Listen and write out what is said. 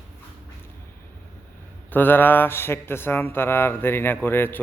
তো যারা শিখতে চান তারা আর দেরি না করে।